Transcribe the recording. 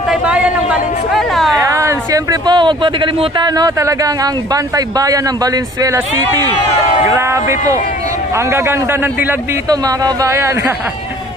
Bantay Bayan ng Valenzuela. Ayan, siyempre po, huwag po natin kalimutan, no? Talagang ang Bantay Bayan ng Valenzuela City. Grabe po. Ang gaganda ng dilag dito, mga kababayan.